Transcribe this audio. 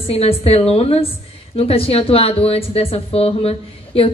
Assim nas telonas, nunca tinha atuado antes dessa forma. Eu